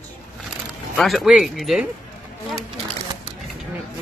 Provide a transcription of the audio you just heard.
Actually, wait, you did? Yeah.